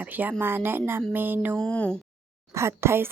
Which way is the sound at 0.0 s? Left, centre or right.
Right.